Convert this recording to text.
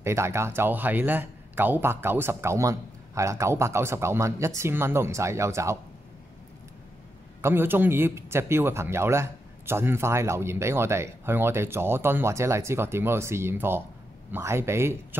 俾大家，就係咧999蚊，係啦，999蚊，1000蚊都唔使有找。咁如果中意呢隻錶嘅朋友咧，盡快留言俾我哋，去我哋佐敦或者荔枝角店嗰度試現貨，買俾。